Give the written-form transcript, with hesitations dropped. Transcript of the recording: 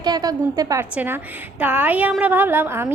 একা একা গুনতে পারছে না, তাই আমরা ভাবলাম আমি।